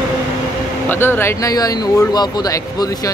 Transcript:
Father, right now you are in Old Goa for the exposition.